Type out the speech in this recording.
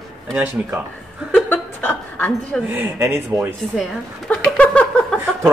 안녕하십니까. 안 드셔도 돼요. Annie's voice. 주세요.